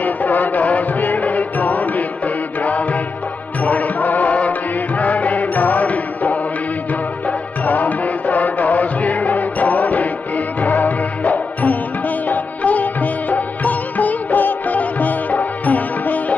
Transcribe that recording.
सदा शिव को नित ध्यावे। बड़ भागी नर नारी सोई जो, सांब सदा शिव को नित ध्यावे।